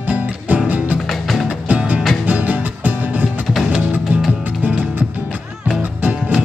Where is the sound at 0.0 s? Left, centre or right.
Right.